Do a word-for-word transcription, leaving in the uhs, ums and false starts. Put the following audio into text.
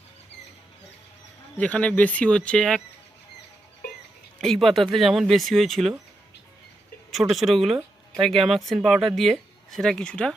যেখানে বেশি হচ্ছে, এক এই পাতাতে যেমন বেশি হয়েছিল ছোটো ছোটোগুলো, তাই গ্যামাক্সিন পাউডার দিয়ে সেটা কিছুটা।